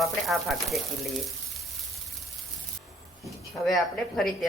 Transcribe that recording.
આપણે આ ભાગ શેકી લઈએ. હવે આપણે ફરી.